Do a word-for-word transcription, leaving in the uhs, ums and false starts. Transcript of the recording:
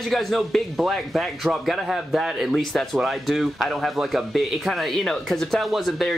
As you guys know, big black backdrop, gotta have that. At least that's what I do. I don't have like a big, it kind of, you know, because if that wasn't there,